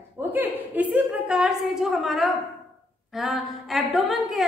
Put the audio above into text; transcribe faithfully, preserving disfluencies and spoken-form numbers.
Okay, इसी प्रकार से जो हमारा एब्डोमेन के।